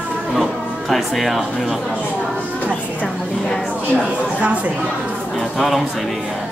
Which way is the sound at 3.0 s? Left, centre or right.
Centre.